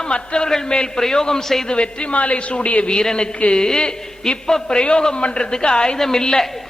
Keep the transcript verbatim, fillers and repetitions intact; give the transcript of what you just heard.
மற்றவர்கள் மேல் பிரயோகம் செய்து வெற்றி மாலை சூடிய வீரனுக்கு இப்ப பிரயோகம் பண்றதுக்கு ஆயுதம் இல்லை.